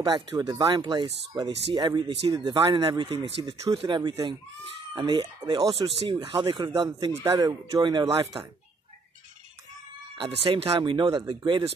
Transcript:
Back to a divine place where they see the divine in everything, they see the truth in everything, and they also see how they could have done things better during their lifetime. At the same time, we know that the greatest